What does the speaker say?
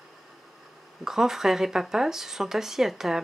Grand frère et papa se sont assis à table.